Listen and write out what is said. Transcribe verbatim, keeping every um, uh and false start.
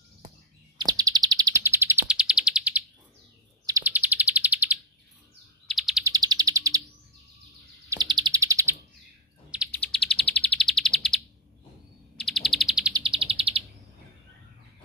(no speech)